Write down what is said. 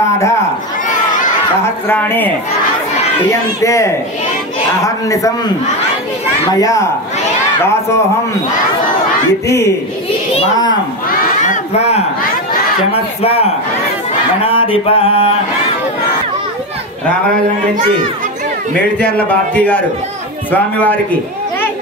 సహస్రాణి క్రియంతే అహర్నిశం మయా దాసోహం ఇతి మాం మత్వా క్షమస్వ గణాధిప. రామరాజు నుంచి మేడిచర్ల బాబ్జీ గారు స్వామివారికి.